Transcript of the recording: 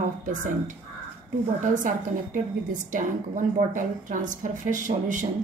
Of patient. Two bottles are connected with this tank. One bottle transfer fresh solution.